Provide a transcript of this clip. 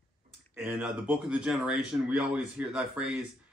And the book of the generation, we always hear that phrase.